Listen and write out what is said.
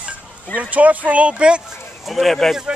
We're going to toss for a little bit. Over there, baby.